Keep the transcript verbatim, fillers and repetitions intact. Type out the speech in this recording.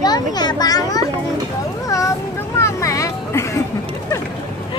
Đến nhà ba nó còn dữ hơn đúng không mẹ?